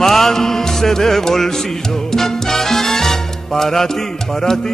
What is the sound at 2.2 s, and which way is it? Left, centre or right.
Salsa music, centre.